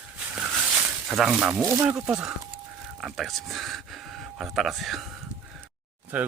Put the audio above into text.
자작나무 오말것버섯 안 따겠습니다. 와서 따가세요. 자,